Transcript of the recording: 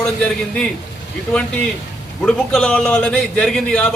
జరిగింది. ఇటువంటి బుడిబుక్కల వల్లనే జరిగింది. కాబట్టి.